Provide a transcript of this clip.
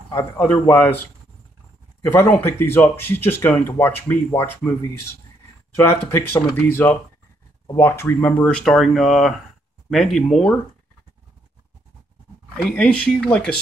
Otherwise, if I don't pick these up, she's just going to watch me watch movies. So I have to pick some of these up. A Walk to Remember starring Mandy Moore. Ain't she like a